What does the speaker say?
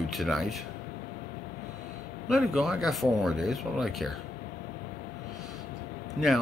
Tonight. Let it go. I got 4 more days. What do I care? Now,